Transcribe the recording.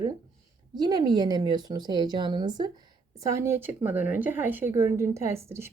Yine mi yenemiyorsunuz heyecanınızı? Sahneye çıkmadan önce her şey göründüğün tersidir.